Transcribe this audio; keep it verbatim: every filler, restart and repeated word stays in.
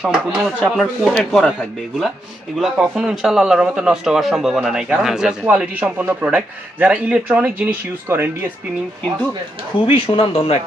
সম্পূর্ণ হচ্ছে আপনার কোটেড করা থাকবে এগুলা। এগুলা কখনো ইনশাআল্লাহ আল্লাহর রহমতে নষ্ট হওয়ার সম্ভাবনা নাই, কারণ এগুলা হ্যাঁ, জি, জি। কোয়ালিটি সম্পন্ন প্রোডাক্ট। যারা ইলেকট্রনিক জিনিস ইউজ করেন, ডিএসপি কিন্তু খুবই সুনামধন্য।